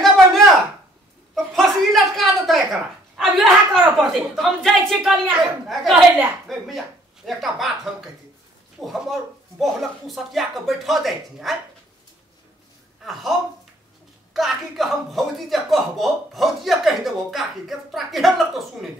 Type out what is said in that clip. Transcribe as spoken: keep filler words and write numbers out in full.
देबै ने तऽ फंसी लटका देतै एकरा। अब इएह करऽ पड़तै, हम जाइ छियै कनिया कहै लए। गै मैया एकटा बात हम कहै छी, तू हमर बहुलक तू सटिया के बैठा जाइ छी आँय, आ हम काकी के हम भौजी जे कहबो भौजिए कहि देबो काकी के, तोरा केहन लगतौ सुनै?